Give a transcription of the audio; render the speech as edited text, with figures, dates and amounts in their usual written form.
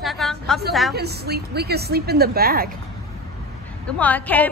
Sao con? Bấm sao? We can sleep in the back. Đúng rồi, camp.